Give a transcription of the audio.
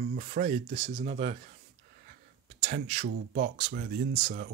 I'm afraid this is another potential box where the insert